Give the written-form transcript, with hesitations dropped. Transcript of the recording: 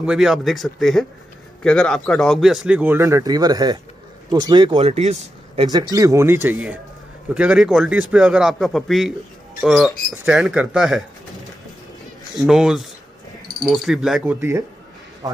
में भी आप देख सकते हैं कि अगर आपका डॉग भी असली गोल्डन रिट्रीवर है तो उसमें ये क्वालिटीज़ एग्जैक्टली होनी चाहिए, क्योंकि अगर ये क्वालिटीज़ पे अगर आपका पपी स्टैंड करता है, nose mostly black होती है।